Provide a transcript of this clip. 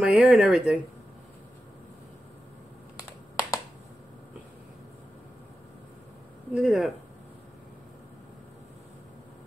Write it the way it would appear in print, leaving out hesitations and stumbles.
My hair and everything. Look at that.